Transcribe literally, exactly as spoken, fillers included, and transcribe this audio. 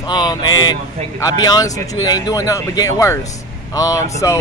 Um, and I'll be honest with you, it ain't doing nothing but getting worse. Um, so.